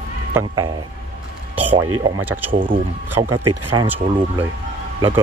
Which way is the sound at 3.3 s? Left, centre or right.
Right.